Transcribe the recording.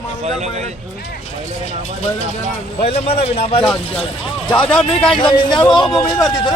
बैल मला बी ना. जा जा, मी काय समजलं हो, मी भरती.